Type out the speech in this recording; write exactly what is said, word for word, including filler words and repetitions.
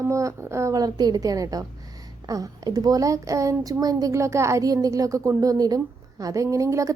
അമ്മ വളർത്തിയെടുത്തതാണ് കേട്ടോ. ആ ഇതുപോലെ ചുമ്മാ എന്തെങ്കിലുമൊക്കെ അരി എന്തെങ്കിലുമൊക്കെ കൊണ്ടുവന്നിടും, അതെങ്ങനെയെങ്കിലുമൊക്കെ.